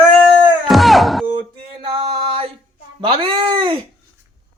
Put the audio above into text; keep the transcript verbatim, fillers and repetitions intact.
আমার গতি নাই। ভাবি।